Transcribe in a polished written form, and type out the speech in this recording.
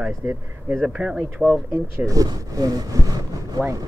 It is apparently 12 inches in length.